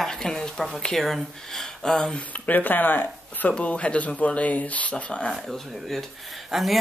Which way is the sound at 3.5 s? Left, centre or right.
Left.